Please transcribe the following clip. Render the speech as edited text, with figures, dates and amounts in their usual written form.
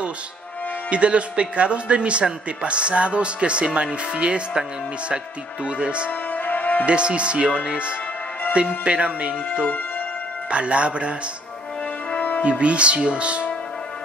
Y de los pecados de mis antepasados que se manifiestan en mis actitudes, decisiones, temperamento, palabras y vicios.